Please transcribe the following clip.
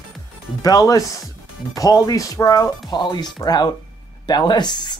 Bellus, Polysprout. Polysprout. Bellus.